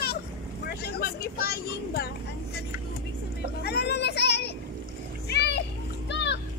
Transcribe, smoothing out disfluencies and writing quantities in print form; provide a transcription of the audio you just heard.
Mura siya magnifying ba? Ang kaning tubig sa may baba. Ano na sa 3, 2.